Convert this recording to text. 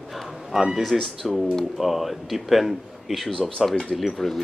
And this is to deepen issues of service delivery.